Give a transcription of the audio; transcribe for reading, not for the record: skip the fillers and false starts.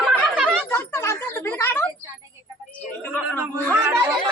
పిల్లగాడు.